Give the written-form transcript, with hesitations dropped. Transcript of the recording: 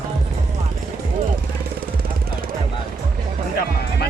โอ้ เพิ่งกลับมา